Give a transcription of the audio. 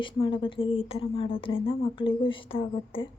ಮಾಡೋ ಬದಲಿಗೆ ಈ ಥರ ಮಾಡೋದ್ರಿಂದ ಮಕ್ಕಳಿಗೂ ಇಷ್ಟ ಆಗುತ್ತೆ.